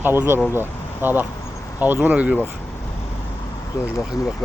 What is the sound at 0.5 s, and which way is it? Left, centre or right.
Speech, right.